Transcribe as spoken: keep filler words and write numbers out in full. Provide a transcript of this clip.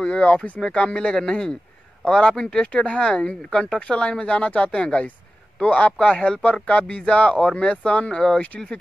Office में काम मिलेगा, नहीं। अगर आप इंटरेस्टेड हैं, कंस्ट्रक्शन लाइन में जाना चाहते हैं गाइस, तो आपका हेल्पर का वीज़ा और मेसन, स्टील।